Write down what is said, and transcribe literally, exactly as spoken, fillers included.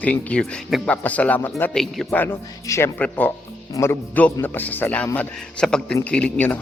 Thank you. Nagpapasalamat na. Thank you pa, no? Siyempre po, marubdob na pasasalamat sa pagtangkilik niyo ng